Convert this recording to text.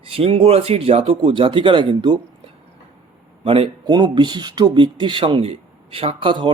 সিংহ রাশির জাতক ও জাতিকারা কিন্তু মানে কোনো বিশিষ্ট ব্যক্তির সঙ্গে সাক্ষাৎ হওয়ার।